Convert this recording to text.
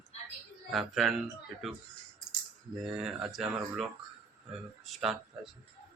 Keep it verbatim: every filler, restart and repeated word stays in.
Friend YouTube ને આજે અમારો બ્લોગ સ્ટાર્ટ થાય છે.